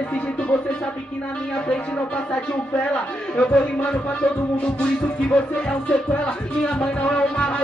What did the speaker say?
Desse jeito você sabe que na minha frente não passa de um fela. Eu vou rimando pra todo mundo, por isso que você é um sequela. Minha mãe não é uma.